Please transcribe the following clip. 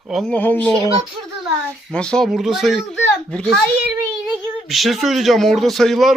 Allah Bir şey Allah. batırdılar. Masal burada sayı Bayıldım. Burada Her yerime iğne gibi bir şey söyleyeceğim. Orada sayılar.